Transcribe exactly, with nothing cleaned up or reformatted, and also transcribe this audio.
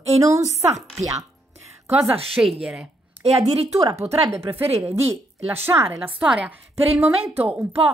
E non sappia cosa scegliere e addirittura potrebbe preferire di lasciare la storia per il momento un po'